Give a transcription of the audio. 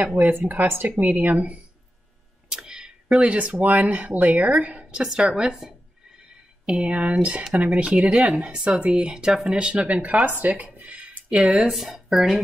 With encaustic medium, really just one layer to start with, and then I'm going to heat it in. So the definition of encaustic is burning